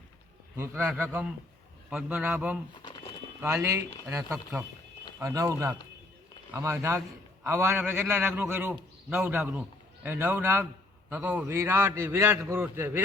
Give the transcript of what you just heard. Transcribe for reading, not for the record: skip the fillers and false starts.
ધૃતરાષ્ટ્રકમ, પદ્મનાભમ, કાલી અને તક્ષક, આ નવ નાગ. આમાં નાગ આવાહન આપણે કેટલા નાગનું કર્યું? નવ નાગનું. એ નવ નાગ તો વિરાટ, એ વિરાટ પુરુષ છે.